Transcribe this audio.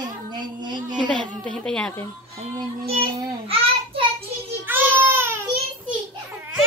Hintay, hintay, hintay natin.